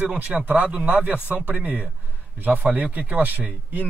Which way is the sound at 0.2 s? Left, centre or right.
Right.